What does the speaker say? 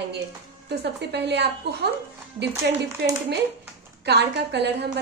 तो सबसे पहले आपको हम डिफरेंट डिफरेंट में कार का कलर हम।